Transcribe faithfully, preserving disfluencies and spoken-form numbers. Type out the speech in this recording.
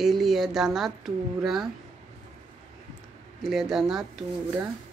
Ele é da Natura. Ele é da Natura.